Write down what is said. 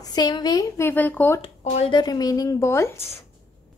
Same way we will coat all the remaining balls.